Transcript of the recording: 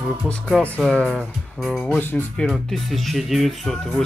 Выпускался в 1981.